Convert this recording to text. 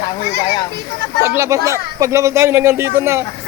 Paglabas namin hanggang dito na.